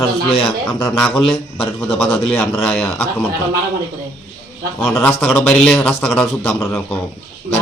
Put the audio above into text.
লইয়া আমরা না করলে বাড়ির মধ্যে বাধা দিলে আমরা আক্রমণ করে। আমরা রাস্তাঘাট বাইরেলে রাস্তাঘাট শুদ্ধ আমরা।